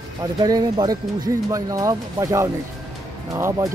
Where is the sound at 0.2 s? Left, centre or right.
Centre.